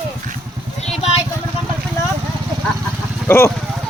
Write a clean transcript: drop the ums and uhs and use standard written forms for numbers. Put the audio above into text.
Iba, ikaw man ang pilo. Oh.